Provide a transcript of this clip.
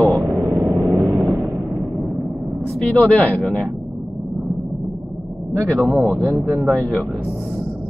スピードは出ないんですよね。だけどもう全然大丈夫です。